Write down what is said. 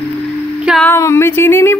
क्या मम्मी चीनी नहीं?